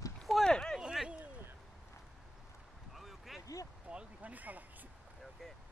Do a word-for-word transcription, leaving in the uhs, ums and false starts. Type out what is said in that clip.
ओए। Are we okay? ये ball दिखा नहीं साला। Okay.